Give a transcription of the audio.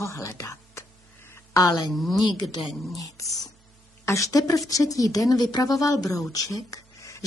Hledat. Ale nikde nic. Až teprv třetí den vypravoval Brouček,